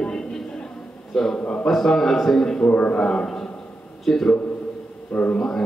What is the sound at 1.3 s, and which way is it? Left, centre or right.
Speech, left.